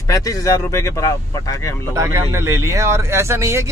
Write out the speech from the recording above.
35,000 रुपए के पटाखे हम लोगों ने ले लिए हैं। और ऐसा नहीं है कि